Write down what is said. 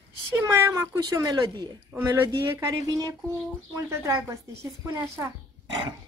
Și mai am acum și o melodie. O melodie care vine cu multă dragoste și spune așa.